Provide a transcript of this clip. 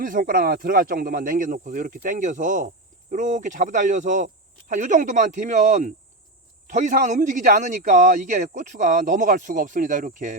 손가락 하나 들어갈 정도만 남겨놓고서 이렇게 당겨서 이렇게 잡아당려서 한 요 정도만 되면 더 이상은 움직이지 않으니까 이게 고추가 넘어갈 수가 없습니다. 이렇게.